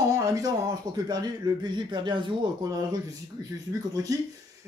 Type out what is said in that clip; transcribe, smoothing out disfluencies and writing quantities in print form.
Hein, à la mi-temps, hein, je crois que le PSG perdait 1-0 quand on a joué, je sais plus contre qui.